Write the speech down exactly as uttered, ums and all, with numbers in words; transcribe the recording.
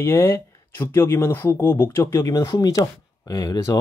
주격이면 who고 목적격이면 whom이죠. 예, 그래서.